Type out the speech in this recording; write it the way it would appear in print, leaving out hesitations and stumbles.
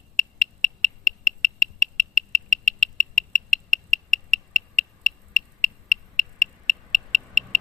(no speech)